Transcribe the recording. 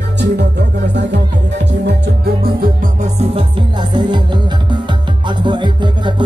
ជិះម៉ូតូក៏មិនស្ដាយខគេជិះមកជិះពូមកពូមកមកស៊ីផាស៊ីឡាសេលេលេអត់ធ្វើអីទេក៏តែ។